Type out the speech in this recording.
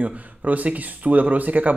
Para você que estuda, para você que acabou